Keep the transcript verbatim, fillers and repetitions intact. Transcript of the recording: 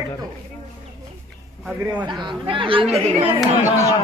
Agri मसाला.